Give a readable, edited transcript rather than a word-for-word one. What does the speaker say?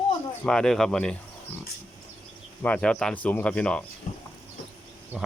มาเด้อครับวันนี้ มาแถวตาลสุมครับพี่น้อง